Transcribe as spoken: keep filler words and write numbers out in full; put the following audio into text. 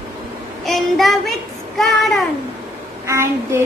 In the witch's garden. And they